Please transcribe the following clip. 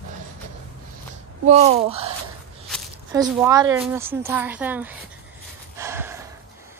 Whoa. There's water in this entire thing.